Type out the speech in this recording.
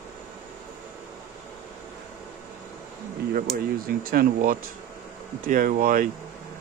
We are using 10 watt DIY.